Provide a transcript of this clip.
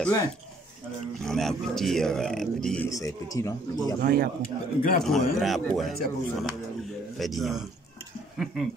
On est un petit, c'est petit, non? Petit Grand yapo. Grand yapo, hein. Grand yapo, hein. Voilà. Fait dignement.